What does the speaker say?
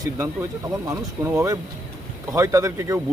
সিদ্ধান্ত হয়েছে, তখন মানুষ কোনোভাবে হয় তাদেরকে কেউ।